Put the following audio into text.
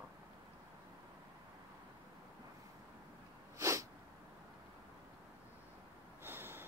(no speech)